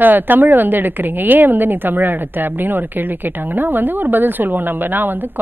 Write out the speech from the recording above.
தமிழை வந்து எடுக்கிறீங்க, ஏன் வந்து நீ தமிழை எடுத்த அப்படின்னு ஒரு கேள்வி கேட்டாங்கன்னா வந்து ஒரு பதில் சொல்லுவோம் நம்ம. நான் வந்து